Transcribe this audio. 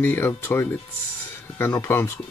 Of toilets. I got no problems.